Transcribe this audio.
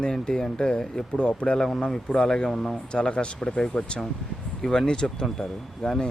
ఏంటి అంటే ఎప్పుడు అప్పుడు ఎలా ఉన్నాం, ఇప్పుడు అలాగే ఉన్నాం, చాలా కష్టపడి పైకి వచ్చాం, ఇవన్నీ చెప్తుంటారు. కానీ.